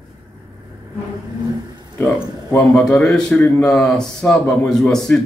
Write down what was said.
Kwamba tarehe 27 mwezi wa 6.